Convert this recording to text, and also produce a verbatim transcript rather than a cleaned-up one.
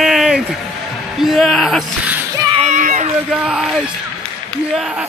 Yes! I love you guys! Yes!